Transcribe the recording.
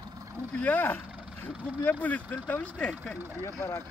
خوبیه؟ خوبیه پلیس دل تمشته. خوبیه.